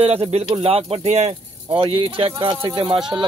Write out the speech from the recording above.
से बिल्कुल लाख पट्टे हैं और ये चेक कर सकते हैं माशाल्लाह।